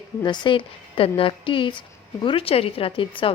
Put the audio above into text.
नसेल तर नक्कीच गुरुचरित्रातील.